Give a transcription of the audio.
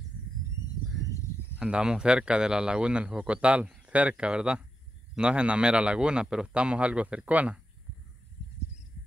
Andamos cerca de la laguna El Jocotal, cerca, ¿verdad? No es en la mera laguna, pero estamos algo cercona.